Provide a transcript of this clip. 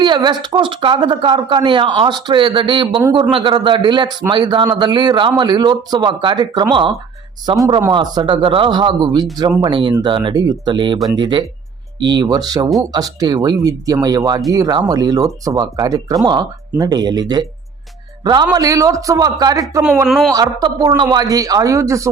West coast ಕಾಗದ ಕಾರ್ಖಾನೆಯ ಆಶ್ರಯದಡಿ ಬಂಗೂರು ನಗರದ ಡಿಲೆಕ್ಸ್ ಮೈದಾನದಲ್ಲಿ ರಾಮಲೀಲೋತ್ಸವ ಕಾರ್ಯಕ್ರಮ ಸಂಭ್ರಮ, ಸಡಗರ ಹಾಗೂ ವಿಜೃಂಭಣೆಯಿಂದ ನಡೆಯುತ್ತಲೇ ಬಂದಿದೆ. ಈ ವರ್ಷವೂ ಅಷ್ಟೇ ವೈವಿಧ್ಯಮಯವಾಗಿ ರಾಮಲೀಲೋತ್ಸವ ಕಾರ್ಯಕ್ರಮ ನಡೆಯಲಿದೆ. ರಾಮಲೀಲೋತ್ಸವ ಕಾರ್ಯಕ್ರಮವನ್ನು ಅರ್ಥಪೂರ್ಣವಾಗಿ ಆಯೋಜಿಸುವ.